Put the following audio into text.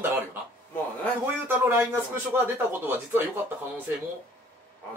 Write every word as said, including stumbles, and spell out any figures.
題はあるよな。まあね。久保優太のラインがスクショが出たことは実は良かった可能性も。